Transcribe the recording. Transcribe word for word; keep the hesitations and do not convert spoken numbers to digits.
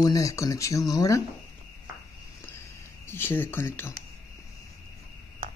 Una desconexión ahora y se desconectó.